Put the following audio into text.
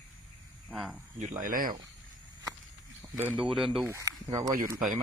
หยุดไหลแล้ว เดินดูเดินดูนะครับว่าหยุดไหลไหม